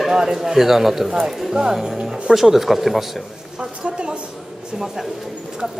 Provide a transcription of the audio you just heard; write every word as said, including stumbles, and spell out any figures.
レザーになってるんだ。はい。これショーで使ってますよね。あ、使ってます。すいません。使って。